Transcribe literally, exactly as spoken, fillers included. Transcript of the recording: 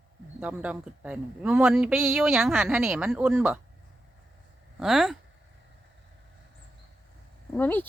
ดอมดอมขึ้นไปน่ะมนไปอยู่หยังหันฮะนี่มันอุ่นบ่ ฮะ มันมี